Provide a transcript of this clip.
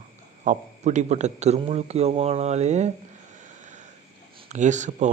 அப்படிப்பட்ட திருமுழுக்கு யோவானாலே இயேசப்பா.